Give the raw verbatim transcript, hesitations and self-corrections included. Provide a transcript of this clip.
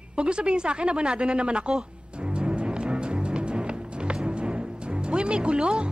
Huwag mo sabihin sa akin, abonado na naman ako. Uy, may gulo.